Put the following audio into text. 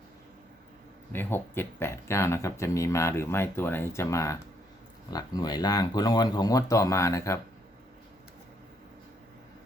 ใน6 7 8 9นะครับ จะมีมาหรือไม่ตัวไหนจะมา หลักหน่วยล่างผลรางวัลของงวดต่อมานะครับ